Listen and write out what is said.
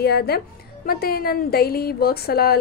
ಆದೆ. ಮತ್ತು ನನ್ನ ಡೈಲಿ ವರ್ಕ್ಸ್ ಎಲ್ಲ.